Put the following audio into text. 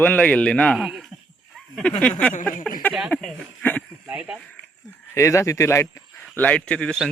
ला गेले ना. हे जा तिथे लाईटचे तिथे.